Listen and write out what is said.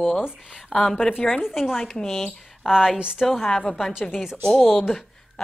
But if you're anything like me, you still have a bunch of these old